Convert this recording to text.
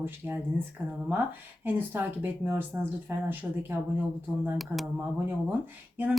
Hoş geldiniz kanalıma. Henüz takip etmiyorsanız lütfen aşağıdaki abone ol butonundan kanalıma abone olun. Yanında